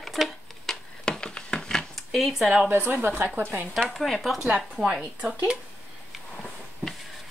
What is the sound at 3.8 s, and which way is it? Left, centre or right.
Speech, centre.